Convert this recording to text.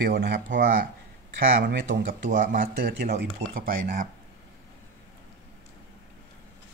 Fail นะครับ เพราะว่าค่ามันไม่ตรงกับตัว master ที่เรา input เข้าไปนะครับ